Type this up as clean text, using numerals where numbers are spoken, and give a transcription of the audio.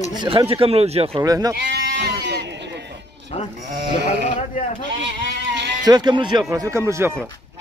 خليهم تكملوا الجهة الأخرى ولا هنا؟ سير تكملوا الجهة الأخرى، سير كملوا الجهة الأخرى.